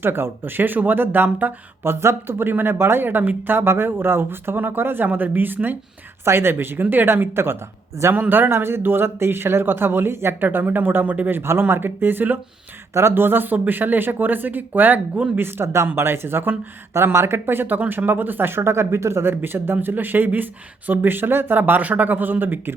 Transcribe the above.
Stock out. তো সে সুবাদের দামটা পর্যাপ্ত পরিমাণে বাড়ায়। এটা মিথ্যাভাবে ওরা উপস্থাপনা করে যে আমাদের বীজ নেই, চাহিদা বেশি, কিন্তু এটা মিথ্যা কথা। যেমন ধরেন আমি যদি 2023 সালের কথা বলি, একটা টমেটো মোটামুটি বেশ ভালো মার্কেট পেয়েছিল। তারা 2024 সালে এসে করেছে কি, কয়েক গুণ বীজটার দাম বাড়াইছে। যখন তারা মার্কেট পাইছে তখন সম্ভবত 400 টাকার ভিতরে তাদের বীজের দাম ছিল, সেই বীজ 24 সালে তারা 1200 টাকা পর্যন্ত বিক্রি।